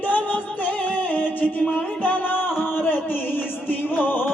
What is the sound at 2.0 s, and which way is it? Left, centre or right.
Music, left.